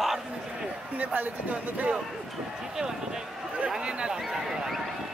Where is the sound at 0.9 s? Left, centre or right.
Right.